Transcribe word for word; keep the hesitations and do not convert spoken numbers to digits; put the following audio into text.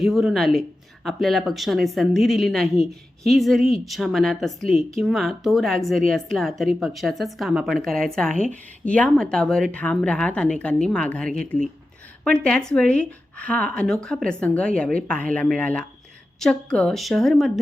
गहिवरून आले. आपल्याला पक्षाने संधी दिली नाही ही जरी इच्छा मनात असली किंवा तो राग जरी असला तरी पक्षाचंच काम आपण करायचं आहे या मतावर ठाम राहत अनेकांनी माघार घेतली. पण त्याचवेळी हा अनोखा प्रसंग यावेळी पाहायला मिळाला. चक्क शहर मध्य.